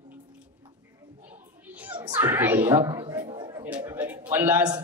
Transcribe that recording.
Let's get everybody up. Get everybody. One last.